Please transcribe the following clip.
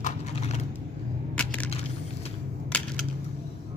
(no speech)